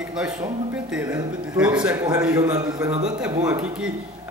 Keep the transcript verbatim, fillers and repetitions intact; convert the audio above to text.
Que nós somos do P T, né? Pronto, você é correligionário do governador, até bom aqui que